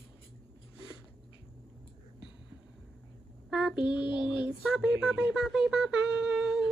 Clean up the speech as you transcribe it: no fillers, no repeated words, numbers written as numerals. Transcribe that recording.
Puppies, puppy, puppy, puppy, puppy.